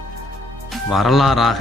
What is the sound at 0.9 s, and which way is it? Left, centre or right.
Speech, centre.